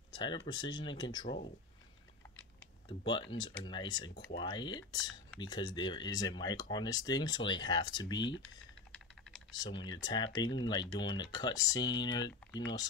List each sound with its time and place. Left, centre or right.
0.1 s a sound: centre
0.5 s speech: left
2.9 s speech: left
8.9 s typing: centre
9.5 s speech: centre